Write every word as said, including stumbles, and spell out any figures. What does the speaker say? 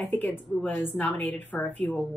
I think it was nominated for a few awards.